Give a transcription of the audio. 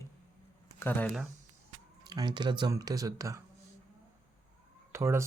करायला आणि तिला जमते सुद्धा. थोडंसं.